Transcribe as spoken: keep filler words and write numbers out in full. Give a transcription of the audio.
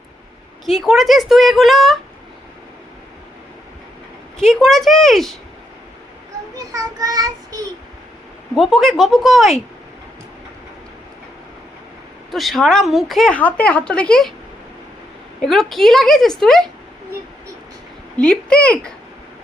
কি করেছিস তুই এগুলো? কি করেছিস? গোপুকে, গপু কই? তো সারা মুখে, হাতে, হাতটা দেখি। এগুলো কি লাগিয়েছিস তুই? লিপস্টিক।